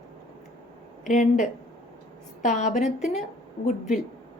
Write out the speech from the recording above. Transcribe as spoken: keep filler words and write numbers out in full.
രണ്ട്, സ്ഥാപനത്തിന് ഗുഡ്വിൽ.